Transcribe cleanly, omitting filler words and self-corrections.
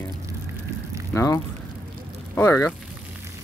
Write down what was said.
No? Oh, there we go.